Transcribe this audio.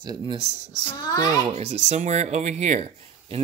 Is it in this school? Is it somewhere over here?